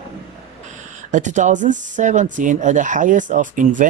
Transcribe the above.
In 2017, the highest of